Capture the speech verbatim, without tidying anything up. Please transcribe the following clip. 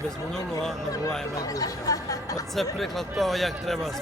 Без минулого не буває майбутнього. Оце приклад того, як треба.